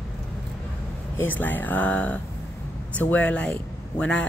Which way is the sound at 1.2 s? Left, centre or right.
Left.